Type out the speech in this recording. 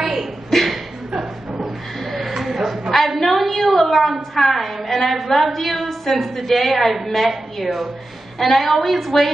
I've known you a long time, and I've loved you since the day I've met you. And I always wait.